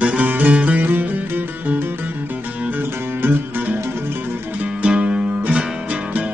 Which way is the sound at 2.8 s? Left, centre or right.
Right.